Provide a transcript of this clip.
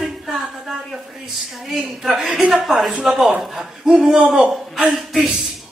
Ventata d'aria fresca entra ed appare sulla porta un uomo altissimo.